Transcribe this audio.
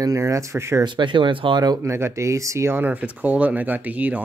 In there, that's for sure. Especially when it's hot out and I got the AC on, or if it's cold out and I got the heat on.